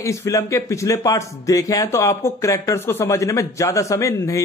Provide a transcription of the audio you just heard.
इस फिल्म के पिछले पार्ट्स देखे हैं तो आपको कैरेक्टर्स को समझने में ज्यादा समय नहीं।